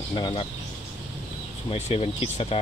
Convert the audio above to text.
Nanganak. So may Seven Kids ta.